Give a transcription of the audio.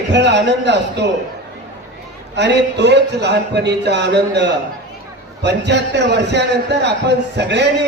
खळ आनंद असतो आणि तोच लहानपणीचा आनंद 75 वर्षानंतर आपण सगळ्यांनी.